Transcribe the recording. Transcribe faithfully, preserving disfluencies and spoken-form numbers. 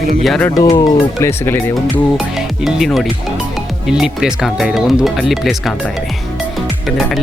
ಎರಡು ಪ್ಲೇಸ್ಗಳಿದೆ. ಒಂದು ಇಲ್ಲಿ ನೋಡಿ, ಇಲ್ಲಿ ಪ್ಲೇಸ್ ಕಾಣ್ತಾ ಇದೆ, ಒಂದು ಅಲ್ಲಿ ಪ್ಲೇಸ್ ಕಾಣ್ತಾ ಇದೆ. ಯಾಕಂದರೆ ಅಲ್ಲಿ.